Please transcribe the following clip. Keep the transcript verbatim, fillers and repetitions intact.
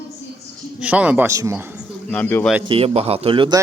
Що ми бачимо? На бюветі є багато людей.